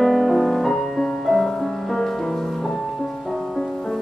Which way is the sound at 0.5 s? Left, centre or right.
Centre.